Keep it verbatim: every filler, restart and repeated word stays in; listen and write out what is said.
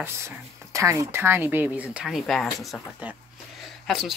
And tiny, tiny babies and tiny bass and stuff like that. Have some.